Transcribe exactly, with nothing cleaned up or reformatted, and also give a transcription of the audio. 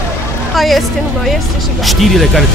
Mai este, nu mai este și gata. Știrile care.